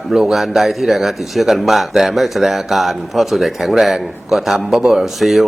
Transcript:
โรงงานใดที่แรงงานติดเชื้อกันมาก แต่ไม่แสดงอาการเพราะส่วนใหญ่แข็งแรงก็ทำ bubble seal.